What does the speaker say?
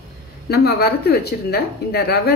நம்ம வறுத்து வச்சிருந்த இந்த ரவை.